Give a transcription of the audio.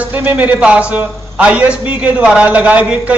रास्ते में मेरे पास ISP के द्वारा लगाए गए कई।